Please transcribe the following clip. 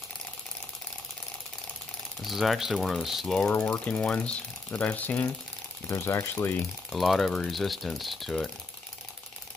This is actually one of the slower working ones that I've seen, but there's actually a lot of resistance to it.